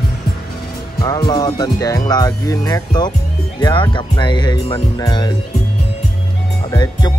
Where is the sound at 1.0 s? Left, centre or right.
Centre.